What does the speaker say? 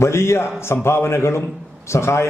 വലിയ സംഭാവനകളും സഹായ.